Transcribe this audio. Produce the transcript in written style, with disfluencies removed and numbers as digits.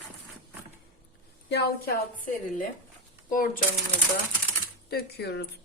Yağlı kağıt serili borcamımıza döküyoruz.